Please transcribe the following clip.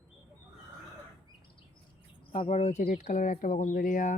তারপর রয়েছে রেড কালারের একটা বগনবেলিয়া।